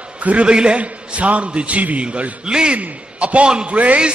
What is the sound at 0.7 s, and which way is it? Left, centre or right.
A man's voice, right.